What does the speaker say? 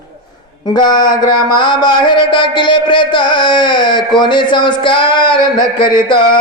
ग्रामा बाहेर टाकले प्रेत, कोणी संस्कार न करीत.